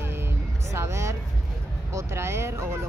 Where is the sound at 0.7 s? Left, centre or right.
Right.